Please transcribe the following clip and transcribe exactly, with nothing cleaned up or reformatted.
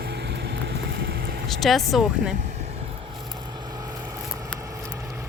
Ще сохне.